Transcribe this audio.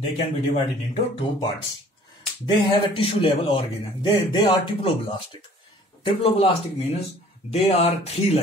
They can be divided into two parts. They have a tissue level organ. They are triploblastic. Triploblastic means they are three.